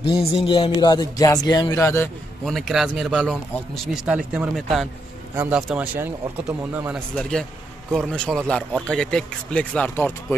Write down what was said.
Benzinga ham yuradi, gazga ham yuradi. 12 razmer balon, 65 talik temir metan hamda avtomashinaning orqa tomonidan mana sizlarga ko'rinish holatlari. Orqaga tekis plekslar tortib qo'ygan.